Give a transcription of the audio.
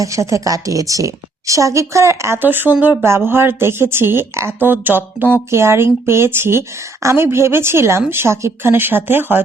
একসাথে কাটিয়েছি। শাকিব খানের এত সুন্দর ব্যবহার দেখেছি, এত যত্ন কেয়ারিং পেয়েছি। আমি ভেবেছিলাম শাকিব খানের সাথে হয়তো।